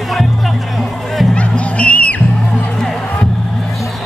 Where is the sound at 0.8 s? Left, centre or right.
Centre.